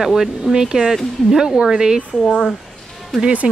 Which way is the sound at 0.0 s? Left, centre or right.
Centre.